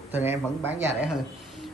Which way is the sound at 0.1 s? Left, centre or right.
Centre.